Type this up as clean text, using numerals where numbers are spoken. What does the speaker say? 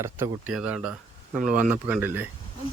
കറുത്ത കുട്ടി അതാണ്ടാ നമ്മൾ വന്നപ്പോൾ കണ്ടില്ലേ.